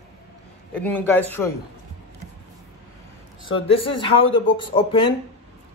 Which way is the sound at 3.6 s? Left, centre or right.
Centre.